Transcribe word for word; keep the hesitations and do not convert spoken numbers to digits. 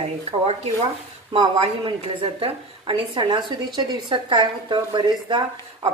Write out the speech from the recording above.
आहे. खवा किंवा मावाही म्हटलं जातं. आणि सणासुदीच्या दिवसात काय होतं, बरेचदा.